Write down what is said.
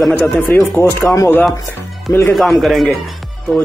करना चाहते हैं, free of cost काम होगा, मिलकर काम करेंगे। तो।